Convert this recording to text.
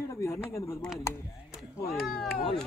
भी हरने के अंदर बाहर ही है। ओए।